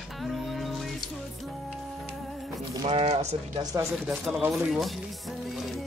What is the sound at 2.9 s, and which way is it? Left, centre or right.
Speech, right.